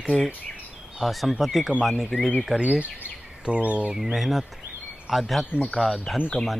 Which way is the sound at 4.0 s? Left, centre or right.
Centre.